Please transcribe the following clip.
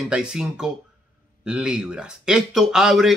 85 libras. Esto abre